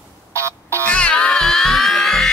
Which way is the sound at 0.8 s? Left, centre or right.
Centre.